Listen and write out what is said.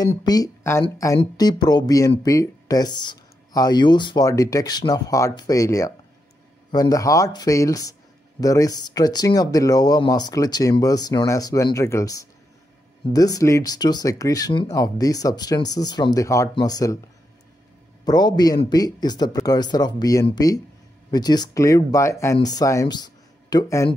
BNP and NT-proBNP tests are used for detection of heart failure. When the heart fails, there is stretching of the lower muscular chambers known as ventricles. This leads to secretion of these substances from the heart muscle. ProBNP is the precursor of BNP, which is cleaved by enzymes to